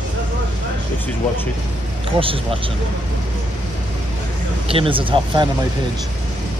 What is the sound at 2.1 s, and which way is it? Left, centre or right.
Speech, centre.